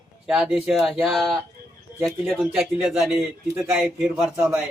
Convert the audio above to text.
ह्या किल्ल्यातून त्या किल्ल्यात जाणे, तिथं काय फेरफार चालू आहे.